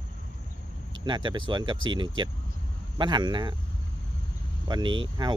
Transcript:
น่าจะไปสวนกับ 417 บ้านหันนะฮะ วันนี้